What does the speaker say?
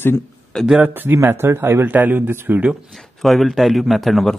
There are three methods I will tell you in this video. So I will tell you method number